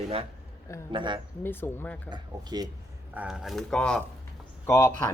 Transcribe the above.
นะ นะฮะ ไม่สูงมากครับ อ่ะโอเค อันนี้ก็ผ่าน